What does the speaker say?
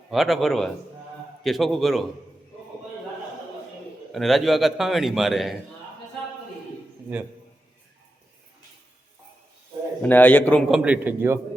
વાટા ભરવા કે ચોખ્ખું કરો? અને રાજુ કાકા થાવેણી મારે. અને આ એક રૂમ કમ્પ્લીટ થઈ ગયો.